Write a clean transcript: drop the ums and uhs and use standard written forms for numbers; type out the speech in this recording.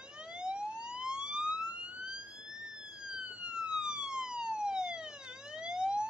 (no speech)